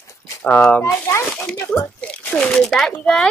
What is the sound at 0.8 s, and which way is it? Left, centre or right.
Speech, left.